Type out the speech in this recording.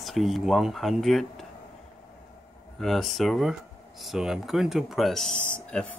3100 server. So I'm going to press F.